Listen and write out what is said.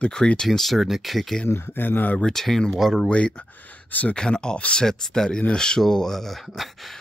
The creatine's starting to kick in and retain water weight, so it kind of offsets that initial